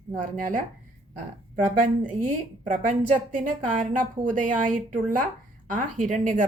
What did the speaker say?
എന്ന് പറഞ്ഞാൽ ഈ പ്രപഞ്ചത്തിന് കാരണഭൂതയായിട്ടുള്ള ആ ഹിരണ്യഗർഭ.